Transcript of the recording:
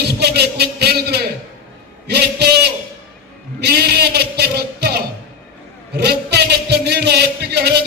ಉಳಿಸ್ಕೋಬೇಕು ಅಂತ ಹೇಳಿದ್ರೆ ಇವತ್ತು ನೀರು ಮತ್ತು ರಕ್ತ, ರಕ್ತ ಮತ್ತು ನೀರು ಒಟ್ಟಿಗೆ.